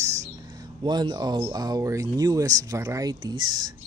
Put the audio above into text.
One of our newest varieties.